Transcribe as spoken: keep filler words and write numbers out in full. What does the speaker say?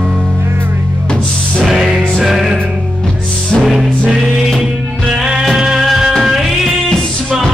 Satan sitting there, he